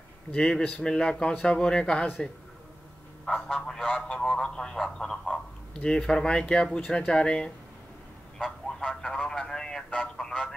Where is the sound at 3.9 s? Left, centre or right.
Centre.